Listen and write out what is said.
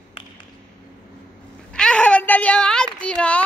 Ah, andavi avanti, no?